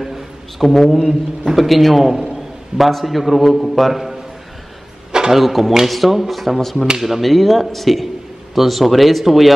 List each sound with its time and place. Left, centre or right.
0.6 s a man's voice: centre
5.1 s a sound: centre
5.4 s a man's voice: centre